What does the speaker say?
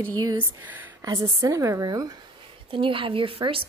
Use as a cinema room. Then you have your first